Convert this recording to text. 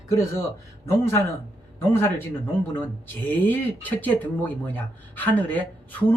그래서 농사를 짓는 농부는 제일 첫째 덕목이 뭐냐? 하늘의